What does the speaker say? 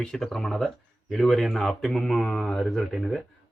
ನಿರೀಕ್ಷಿತ ಪ್ರಮಾಣದ ಇಳುವರಿಯನ್ನು, ಆಪ್ಟಿಮಮ್ ರಿಸಲ್ಟ್ ಏನಿದೆ.